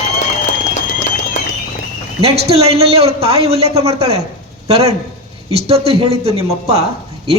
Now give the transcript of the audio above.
Next line ಅಲ್ಲಿ ಅವ್ರ ತಾಯಿ ಉಲ್ಲೇಖ ಮಾಡ್ತಾಳೆ, ಕರಣ್, ಇಷ್ಟೊತ್ತು ಹೇಳಿದ್ದು ನಿಮ್ಮಪ್ಪ.